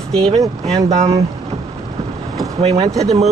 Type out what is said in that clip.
Steven, and we went to the